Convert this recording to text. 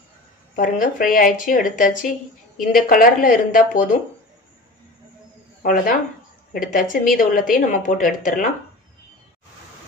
பாருங்கள், ஃப்ரை ஆயிடுச்சு, எடுத்தாச்சு. இந்த கலரில் இருந்தால் போதும். அவ்வளோதான், எடுத்தாச்சு. மீத உள்ளத்தையும் நம்ம போட்டு எடுத்துடலாம்.